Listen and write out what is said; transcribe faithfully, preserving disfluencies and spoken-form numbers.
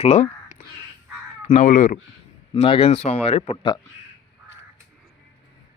లో నవులూరు నాగేంద్ర స్వామి వారి పుట్ట.